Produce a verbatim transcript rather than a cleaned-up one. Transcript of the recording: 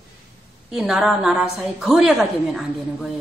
이 나라 나라 사이 거래가 되면 안 되는 거예요.